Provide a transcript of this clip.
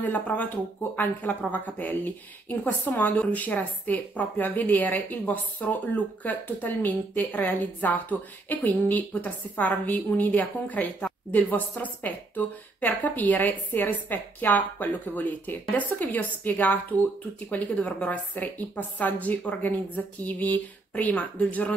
Della prova trucco anche la prova capelli. In questo modo riuscireste proprio a vedere il vostro look totalmente realizzato e quindi potreste farvi un'idea concreta del vostro aspetto per capire se rispecchia quello che volete. Adesso che vi ho spiegato tutti quelli che dovrebbero essere i passaggi organizzativi prima del giorno